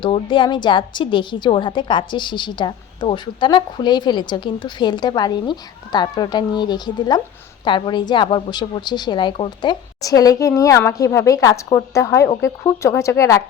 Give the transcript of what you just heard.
দৌড় দিয়ে আমি যাচ্ছি, দেখি যে ওর হাতে কাচের শিশিটা। তো ওষুধটা না খুলেই ফেলেছে, কিন্তু ফেলতে পারিনি। তো তারপর ওটা নিয়ে রেখে দিলাম। তারপরে এই যে আবার বসে পড়ছি সেলাই করতে। ছেলেকে নিয়ে আমাকে এভাবেই কাজ করতে হয়, ওকে খুব চোখে চোখে রাখতে।